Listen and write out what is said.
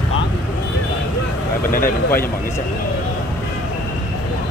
Đấy, mình đến đây mình quay cho mọi người xem.